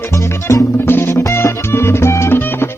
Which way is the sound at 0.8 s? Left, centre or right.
Left.